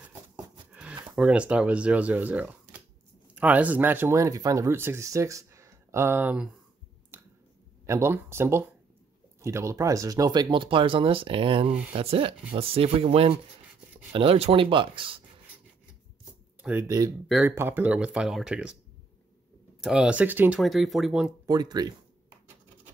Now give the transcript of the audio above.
We're going to start with 000. All right, this is match and win. If you find the Route 66 emblem, symbol, you double the prize. There's no fake multipliers on this, and that's it. Let's see if we can win another 20 bucks. They're very popular with $5 tickets. 16, 23, 41, 43.